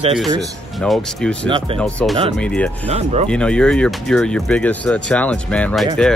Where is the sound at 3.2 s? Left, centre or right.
Centre.